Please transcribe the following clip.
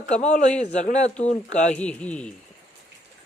कमावलंही जगण्यातून काहीही.